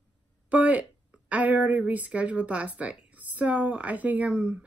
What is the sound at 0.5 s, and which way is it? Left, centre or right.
A woman's voice, right.